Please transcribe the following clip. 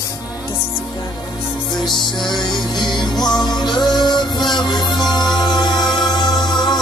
Das sieht so geil aus. They say he wandered very far.